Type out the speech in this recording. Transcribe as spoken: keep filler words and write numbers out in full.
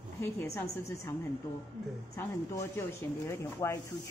黑铁上是不是长很多？对，长很多就显得有点歪出去。